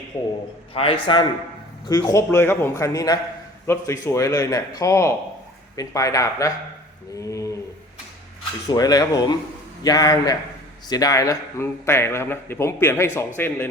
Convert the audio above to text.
โผล่ท้ายสั้นคือครบเลยครับผมคันนี้นะ รถสวยๆเลยเนี่ยท่อเป็นปลายดาบนะ นี่ สวยๆเลยครับผมยางเนี่ยเสียดายนะ มันแตกเลยครับนะ เดี๋ยวผมเปลี่ยนให้2เส้นเลย